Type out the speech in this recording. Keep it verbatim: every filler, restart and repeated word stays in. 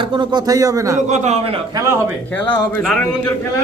আর কোনো কথাই হবে না। কোনো কথা হবে না, খেলা হবে। খেলা হবে। নারায়ণগঞ্জের খেলা।